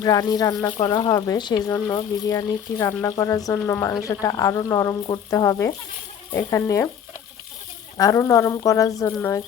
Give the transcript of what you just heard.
বিরিয়ানি রান্না করা হবে, সেজন্য বিরিয়ানিটি রান্না করার জন্য মাংসটা আরও নরম করতে হবে। এখানে আরও নরম করার জন্য।